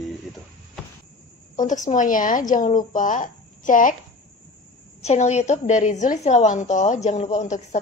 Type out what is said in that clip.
Itu. Untuk semuanya, jangan lupa cek channel YouTube dari Zuli Silawanto. Jangan lupa untuk